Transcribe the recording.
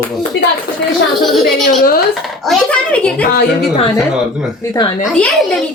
Bir dahaki sefere şansınızı deniyoruz. İki tane mi girdi? Hayır, bir tane. Var değil mi? Bir tane. Diğerinde mi?